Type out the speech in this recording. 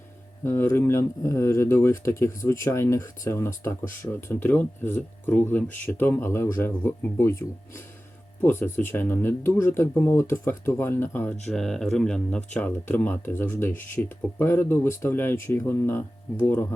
Римлян рядових таких звичайних. Це у нас також центуріон з круглим щитом, але вже в бою. Поза, звичайно, не дуже, так би мовити, фехтувальна, адже римлян навчали тримати завжди щит попереду, виставляючи його на ворога.